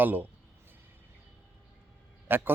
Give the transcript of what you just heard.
ভালো। এক।